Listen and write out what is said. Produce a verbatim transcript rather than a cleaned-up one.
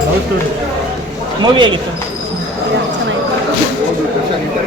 Movie ಹೇಗಿತ್ತು?